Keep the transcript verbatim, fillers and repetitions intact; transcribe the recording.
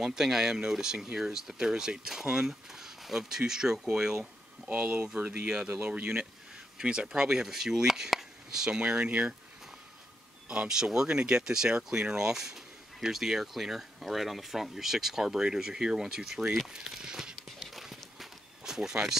One thing I am noticing here is that there is a ton of two-stroke oil all over the, uh, the lower unit, which means I probably have a fuel leak somewhere in here. Um, so we're gonna get this air cleaner off. Here's the air cleaner, all right on the front. Your six carburetors are here, one, two, three, four, five,